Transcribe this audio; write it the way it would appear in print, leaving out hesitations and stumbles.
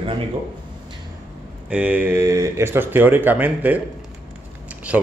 Dinámico. Esto es teóricamente sobre